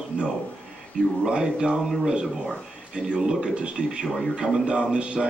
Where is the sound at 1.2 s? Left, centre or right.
Centre.